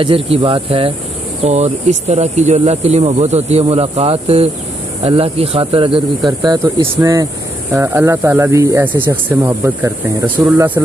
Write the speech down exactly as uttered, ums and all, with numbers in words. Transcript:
अजर की बात है। और इस तरह की जो अल्लाह के लिए मोहब्बत होती है, मुलाकात अल्लाह की खातिर अगर कोई करता है तो इसमें अल्लाह ताला भी ऐसे शख्स से मोहब्बत करते हैं। रसूलुल्लाह।